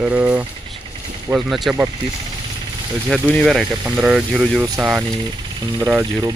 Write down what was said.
तर वजनाच्या बाबतीत ह्या दोन्ही व्हरायट्या 15006 आणि 150.